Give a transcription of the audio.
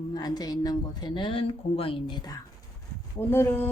앉아 있는 곳에는 공방입니다. 오늘은.